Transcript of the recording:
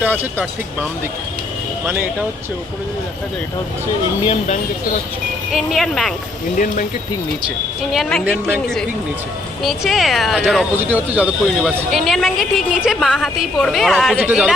আছে তার ঠিক বাম দিকে, মানে এটা হচ্ছে ওপরে যদি দেখা যায়, এটা হচ্ছে ইন্ডিয়ান ব্যাংক দেখতে পাচ্ছ? Indian bank. Indian ব্যাংকের ঠিক নিচে। ইন্ডিয়ান ব্যাংকের ঠিক নিচে। ঠিক নিচে। নিচে। আর যার অপোজিটে হচ্ছে যাদবপুর ইউনিভার্সিটি। ইন্ডিয়ান ব্যাংকের ঠিক নিচে বাঁ হাতেই পড়বে। আর আর opposite এ।